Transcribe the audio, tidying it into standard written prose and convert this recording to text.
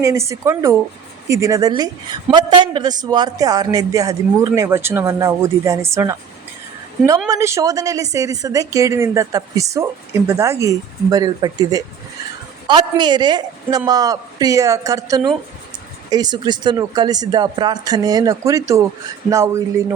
ನೆನೆಸಿಕೊಂಡು ಈ ದಿನದಲ್ಲಿ ಮತ್ತಾಯನ ಬರೆದ ಸುವಾರ್ತೆ 6ನೇ ಅಧ್ಯಾಯ 13ನೇ ವಚನವನ್ನು ಓದಿ ಧ್ಯಾನಿಸೋಣ. ನಮ್ಮನ್ನು ಶೋಧನೆಯಲ್ಲಿ ಸೇರಿಸದೆ ಕೇಡಿನಿಂದ ತಪ್ಪಿಸು ಎಂಬುದಾಗಿ ಬರೆಯಲ್ಪಟ್ಟಿದೆ. ಆತ್ಮೀಯರೇ, ನಮ್ಮ ಪ್ರಿಯ ಕರ್ತನು ಯೇಸು ಕ್ರಿಸ್ತನು ಕಲಿಸಿದ ಪ್ರಾರ್ಥನೆಯನ್ನು ಕುರಿತು ನಾವು ಇಲ್ಲಿ.